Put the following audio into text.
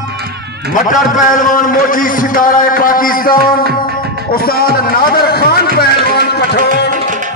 मटर पहलवान मोची सितारा पाकिस्तान उस्ताद नादर खान पहलवान पठान।